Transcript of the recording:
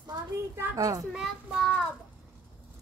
Mommy, that is milk, Mom.